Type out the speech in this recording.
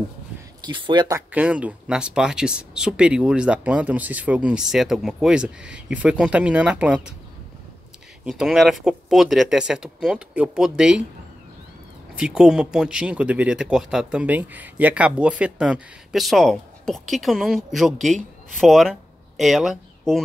Que foi atacando nas partes superiores da planta, não sei se foi algum inseto, alguma coisa, e foi contaminando a planta. Então ela ficou podre até certo ponto, eu podei, ficou uma pontinha que eu deveria ter cortado também, e acabou afetando. Pessoal, por que que eu não joguei fora ela ou